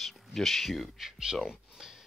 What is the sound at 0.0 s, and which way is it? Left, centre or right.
Speech, centre.